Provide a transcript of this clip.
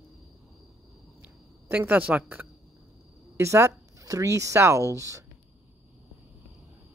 I think that's like, is that 3 cells?